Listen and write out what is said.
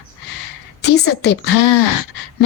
ที่ step 5